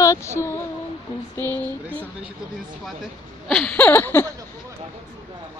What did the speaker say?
Sunt cu fete. Vrei să-l vezi și tu din spate?